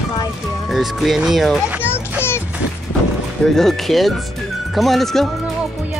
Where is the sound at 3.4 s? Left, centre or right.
Centre.